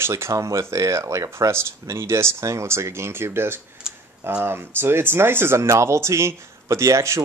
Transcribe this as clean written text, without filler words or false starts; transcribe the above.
Actually come with a pressed mini disc thing. Looks like a GameCube disc. So it's nice as a novelty, but the actual